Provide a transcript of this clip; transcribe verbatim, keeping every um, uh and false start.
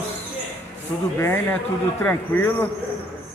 Tudo bem, né? Tudo tranquilo.